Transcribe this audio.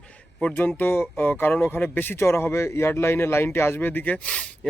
পর্যন্ত, কারণ ওখানে বেশি চড়া হবে, ইয়ার্ড লাইনে লাইনটি আসবে এদিকে।